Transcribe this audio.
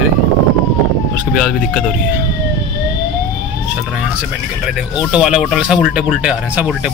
और उसके बाद भी दिक्कत हो रही है। चल रहे हैं यहाँ से, मैं निकल रहे थे, ऑटो वाला सब उल्टे पुल्टे आ रहे हैं, सब उल्टे।